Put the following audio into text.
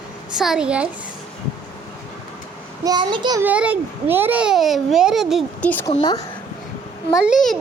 Sorry guys, నేను అందుకే వేరే వేరే వేరేది తీసుకున్నా మళ్ళీ.